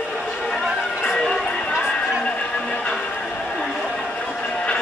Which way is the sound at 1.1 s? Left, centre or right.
Centre.